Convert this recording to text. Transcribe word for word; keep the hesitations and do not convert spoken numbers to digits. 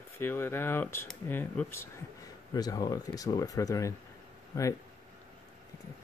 Feel it out, and whoops, where's the hole? Okay, it's a little bit further in. Right. Okay.